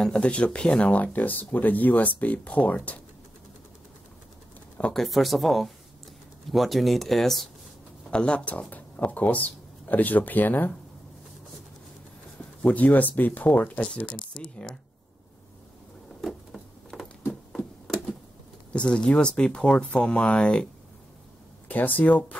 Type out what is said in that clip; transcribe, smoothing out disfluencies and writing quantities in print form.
And a digital piano like this with a USB port. Okay, first of all, what you need is a laptop, of course, a digital piano with USB port, as you can see here. This is a USB port for my Casio.